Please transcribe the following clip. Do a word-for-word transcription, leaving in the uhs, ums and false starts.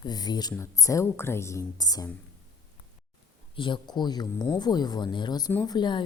Вірно, це українці. Якою мовою вони розмовляють?